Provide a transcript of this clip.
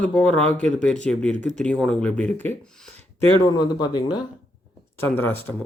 அது போக ராகுகேது பயிற்சி எப்படி இருக்குது, திரிகோணங்கள் எப்படி இருக்குது. தேர்ட் ஒன் வந்து பார்த்திங்கன்னா சந்திராஷ்டமம்.